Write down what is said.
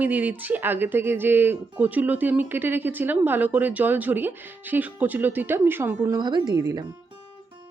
দিয়ে দিচ্ছি আগে থেকে যে কচুরলতি আমি কেটে রেখেছিলাম ভালো করে জল ঝরিয়ে, সেই কচুরলতিটা আমি সম্পূর্ণভাবে দিয়ে দিলাম।